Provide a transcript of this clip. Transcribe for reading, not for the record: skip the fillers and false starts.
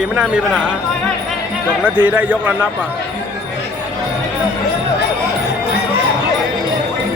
ไม่น่ามีปัญหา6 นาทีได้ยกระนับอ่ะ